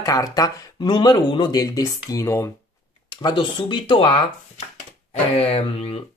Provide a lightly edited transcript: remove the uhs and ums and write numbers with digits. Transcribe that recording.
Carta numero 1 del destino. Vado subito a